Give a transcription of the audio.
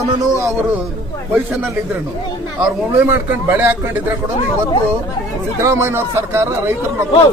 ಅವರು ಪೊಸಿಷನ್ ಅಲ್ಲಿ ಇದ್ರು, ಅವ್ರು ಮುಳುವೆ ಮಾಡ್ಕೊಂಡು ಬೆಳೆ ಹಾಕೊಂಡಿದ್ರೆ ಕೂಡ ಇವತ್ತು ಸಿದ್ದರಾಮಯ್ಯನವ್ರ ಸರ್ಕಾರ ರೈತರ ಮಕ್ಕಳು.